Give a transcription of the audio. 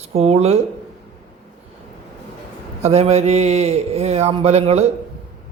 School, അതേമാതിരി അമ്പലങ്ങൾ.